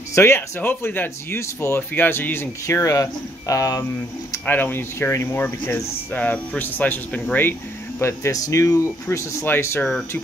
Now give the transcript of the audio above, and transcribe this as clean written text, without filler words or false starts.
So yeah, so hopefully that's useful if you guys are using Cura. I don't use Cura anymore because PrusaSlicer's been great, but this new PrusaSlicer